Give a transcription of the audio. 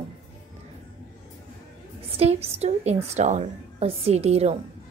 Steps to install a cdrom.